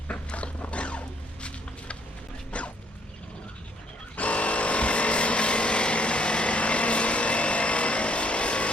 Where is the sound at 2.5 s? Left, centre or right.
Left.